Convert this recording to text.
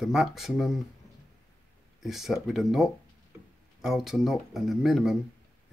The maximum is set with a 0, outer 0, and the minimum